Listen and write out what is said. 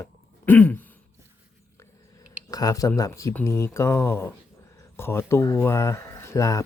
ครับสำหรับคลิปนี้ก็ ขอตัว ลา